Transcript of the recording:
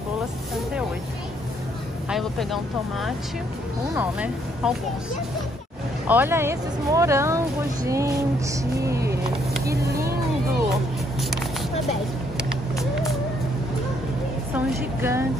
Cebola 68. Aí eu vou pegar um tomate. Um não, né? Alguns. Olha esses morangos, gente. Que lindo. São gigantes.